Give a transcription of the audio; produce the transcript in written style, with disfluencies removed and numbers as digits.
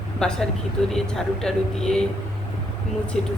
বাসার ভিতরে ঝাড়ু টাড়ু দিয়ে মুছে।